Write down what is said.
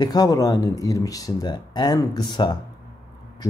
Dekabr ayının 22-sində ən qısa.